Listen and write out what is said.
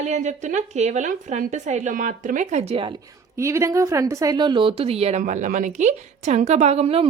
అని చెప్తున్నా, కేవలం ఫ్రంట్ సైడ్లో మాత్రమే కట్ చేయాలి. ఈ విధంగా ఫ్రంట్ సైడ్లో లోతు తీయడం వల్ల మనకి చంక భాగంలో